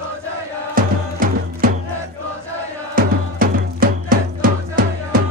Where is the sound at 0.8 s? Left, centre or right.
Right.